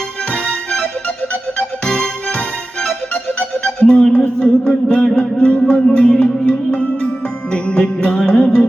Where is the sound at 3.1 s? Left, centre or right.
Left.